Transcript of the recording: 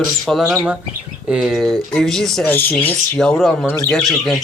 Falan ama evcilse erkeğiniz yavru almanız gerçekten.